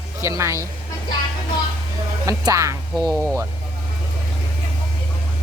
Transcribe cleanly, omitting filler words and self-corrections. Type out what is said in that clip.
เขียนไหม มันจางโพด